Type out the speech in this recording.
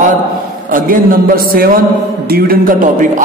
Again number 7 dividend का topic.